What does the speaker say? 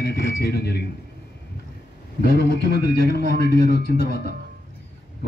చేయడం జరిగింది. గౌరవ ముఖ్యమంత్రి జగన్మోహన్ రెడ్డి గారు వచ్చిన తర్వాత.